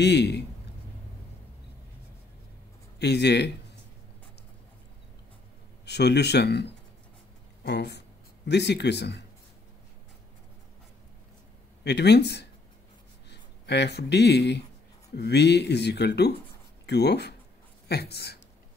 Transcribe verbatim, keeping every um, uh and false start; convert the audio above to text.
Is a solution of this equation. It means F D V is equal to Q of x.